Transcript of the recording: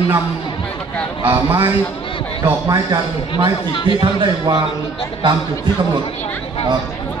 นำ ไม้ ดอกไม้จันทร์ไม้จิกที่ท่านได้วางตามจุดที่กำหนด